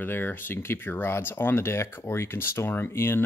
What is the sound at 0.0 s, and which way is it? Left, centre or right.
Speech, left.